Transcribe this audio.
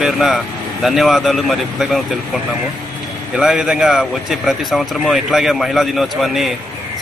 పేరున ధన్యవాదాలు మరియు కృతజ్ఞతలు తెలుపుకుంటున్నాము. ఇలా విధంగా వచ్చే ప్రతి సంవత్సరము ఇట్లాగే మహిళా దినోత్సవాన్ని.